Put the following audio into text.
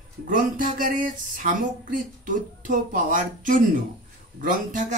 গ্রন্থাগারের সামগ্রিক তথ্য পাওয়ার জন্য গ্রন্থাগার।